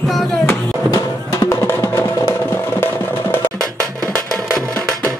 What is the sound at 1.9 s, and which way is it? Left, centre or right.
Music, left.